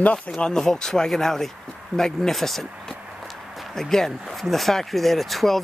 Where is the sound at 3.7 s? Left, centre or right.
Centre.